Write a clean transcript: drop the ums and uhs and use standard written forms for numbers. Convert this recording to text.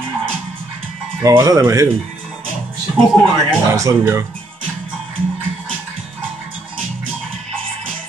Oh, I thought that might hit him. Oh, just let him go.